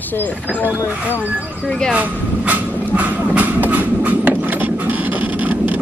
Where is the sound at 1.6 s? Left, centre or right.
Centre.